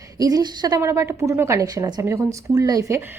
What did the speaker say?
এই জিনিসটার সাথে আমার আবার একটা পুরনো কানেকশন আছে। আমি যখন স্কুল লাইফে